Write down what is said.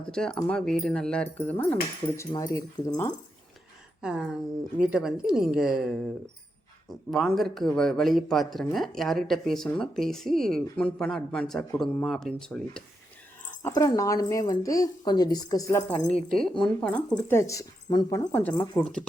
பார்த்துட்டு, அம்மா வீடு நல்லா இருக்குதும்மா, நமக்கு பிடிச்ச மாதிரி இருக்குதும்மா, வீட்டை வந்து நீங்கள் வாங்கறதுக்கு வழியை பார்த்துருங்க, யார்கிட்ட பேசணுமோ பேசி முன்பணம் அட்வான்ஸாக கொடுங்கம்மா அப்படின்னு சொல்லிட்டு. அப்புறம் நானுமே வந்து கொஞ்சம் டிஸ்கஸ்லாம் பண்ணிவிட்டு முன்பணம் கொடுத்தாச்சு. முன்பணம் கொஞ்சமாக கொடுத்துட்டோம்.